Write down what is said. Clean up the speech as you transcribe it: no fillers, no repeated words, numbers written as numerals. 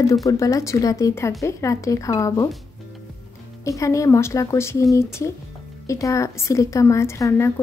দুপুরবেলা চুলাতেই থাকবে, রাত্রে খাওয়াবো। এখানে মশলা কষিয়ে নিচ্ছি। এটা সিলিকা মাছ রান্না।